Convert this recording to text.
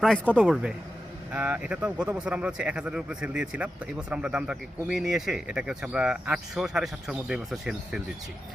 Price কত পড়বে? এটা তো গত বছর আমরা হচ্ছে 1000-এর উপরে সেল দিয়েছিলাম, তো এবছর আমরা দামটাকে কমিয়ে নিয়ে এসে এটাকে হচ্ছে আমরা 800 750-র মধ্যে এবছর সেল দিচ্ছি।